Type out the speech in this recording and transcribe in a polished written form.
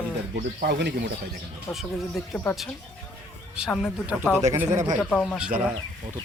বোর্ডের পাওখানে কি মোটা পাই দেখেন। দর্শক এই যে দেখতে পাচ্ছেন, সামনে দুটো পাও, অত তো দেখেন যারা ভাই, পিছনে দুটো পাও, মাশাআল্লাহ। যারা অত।